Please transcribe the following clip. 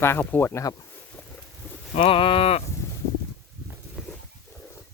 ปลาข้าวโพดนะครับ อ๋อ